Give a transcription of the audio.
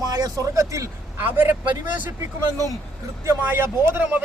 സ്വർഗത്തിൽ അവരെ പരിവേഷിപ്പിക്കുമെന്നും കൃത്യമായ ബോധനം.